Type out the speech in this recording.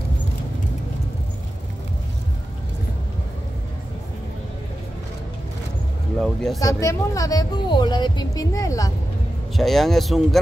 Claudia Cantemos la de dúo, la de Pimpinela. Chayanne es un gran.